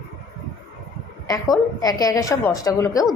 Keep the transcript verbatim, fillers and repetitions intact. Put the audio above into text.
এখন একে একে সব মশলাগুলোকেও।